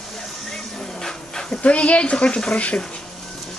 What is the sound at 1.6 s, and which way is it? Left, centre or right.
Speech, left.